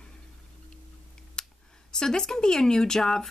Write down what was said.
So this can be a new job.